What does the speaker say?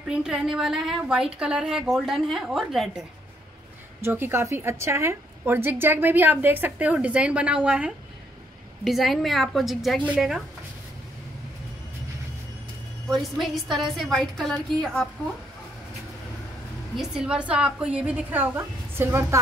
Print रहने वाला है, वाइट कलर है, गोल्डन है और रेड है, जो कि काफ़ी अच्छा है। और जिग जैग में भी आप देख सकते हो डिज़ाइन बना हुआ है, डिज़ाइन में आपको जिग जैग मिलेगा। और इसमें इस तरह से वाइट कलर की आपको ये सिल्वर सा आपको ये भी दिख रहा होगा, सिल्वर तार।